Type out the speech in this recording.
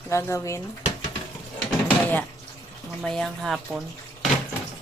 Gagawin mamayang hapon.